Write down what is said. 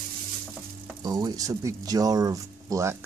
Oh, it's a big jar of black.